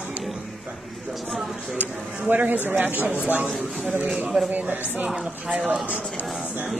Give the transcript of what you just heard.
What are his reactions like? What do we end up seeing in the pilot?